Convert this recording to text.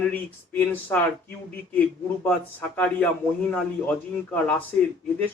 Henrique, Spencer, কিউডিকে, Gurbaz, Sakariya, Moeen Ali, Ajinkya, Russell এদের।